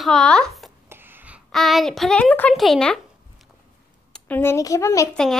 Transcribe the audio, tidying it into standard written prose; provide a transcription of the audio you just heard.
Half and put it in the container, and then you keep on mixing it.